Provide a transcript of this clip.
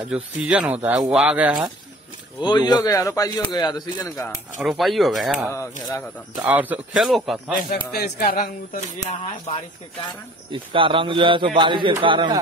जो सीजन होता है वो आ गया है। वो ही हो गया, रोपाई हो गया तो सीजन का रोपाई हो गया। हाँ, घेरा खत्म। और खेलो का था। देख सकते हैं इसका रंग उतर गया है बारिश के कारण। इसका रंग जो है सो बारिश के कारण।